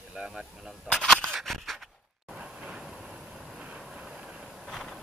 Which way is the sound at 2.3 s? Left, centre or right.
Centre.